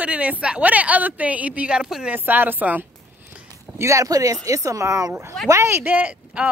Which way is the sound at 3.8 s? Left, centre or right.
Right.